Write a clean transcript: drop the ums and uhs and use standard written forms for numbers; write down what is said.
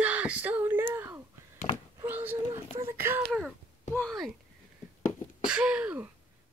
Dust, oh no! Rolls him up for the cover. 1, 2.